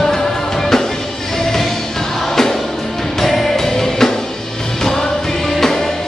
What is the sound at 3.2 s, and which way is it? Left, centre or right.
Music, centre.